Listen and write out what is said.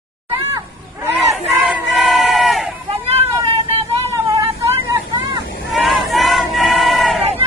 ¡Presente! Señor gobernador, laboratorio está presente.